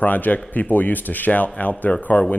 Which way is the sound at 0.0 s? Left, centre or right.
Left.